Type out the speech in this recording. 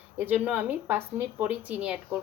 এজন্য আমি 5 মিনিট পরেই চিনি অ্যাড করব।